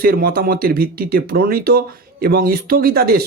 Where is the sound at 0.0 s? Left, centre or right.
Right.